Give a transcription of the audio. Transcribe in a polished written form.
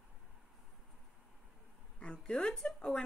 I'm good ou I'm